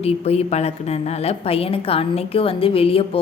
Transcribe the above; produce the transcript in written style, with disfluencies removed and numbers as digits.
கூட்டிகிட்டு போய் பழக்குனதுனால பையனுக்கு அன்னைக்கு வந்து வெளியே.